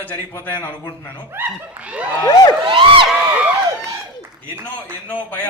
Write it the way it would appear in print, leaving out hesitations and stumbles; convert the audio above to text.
జరిగిపోతాయని అనుకుంటున్నాను. ఎన్నో ఎన్నో భయ.